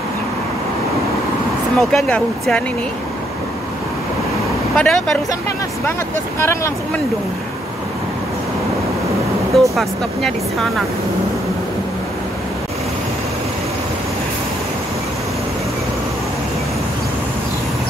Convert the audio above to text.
Semoga nggak hujan ini. Padahal barusan panas banget, kok sekarang langsung mendung. Tuh bus stopnya di sana.